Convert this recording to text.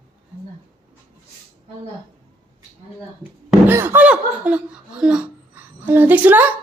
আল্লাহ আল্লাহ আল্লাহ আল্লাহ আল্লাহ আল্লাহ আল্লাহ, দেখছো না?